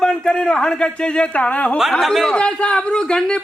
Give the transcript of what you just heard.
બંધ કરીને વાહન કચ્ચે છે તાણે હું પણ તમે આબરૂ જાય છે, આબરૂ ઘરની.